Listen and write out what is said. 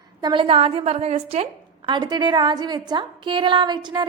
നമ്മളിന്ന് ആദ്യം പറഞ്ഞ ക്വസ്റ്റ്യൻ, അടുത്തിടെ രാജിവെച്ച കേരള വെറ്റിനറി